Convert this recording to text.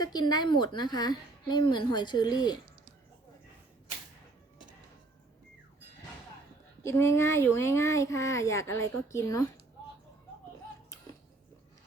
จะกินได้หมดนะคะ ไม่เหมือนหอยเชอรี่ กินง่ายๆ อยู่ง่าย ๆ ค่ะ อยากอะไรก็กินเนาะ